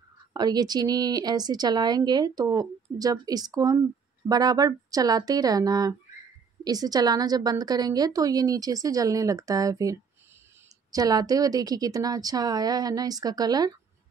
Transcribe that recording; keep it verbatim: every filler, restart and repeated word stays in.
और ये चीनी ऐसे चलाएंगे तो जब इसको हम बराबर चलाते ही रहना है, इसे चलाना जब बंद करेंगे तो ये नीचे से जलने लगता है। फिर चलाते हुए देखिए कितना अच्छा आया है ना इसका कलर।